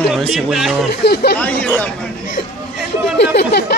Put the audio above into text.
No, ese güey no.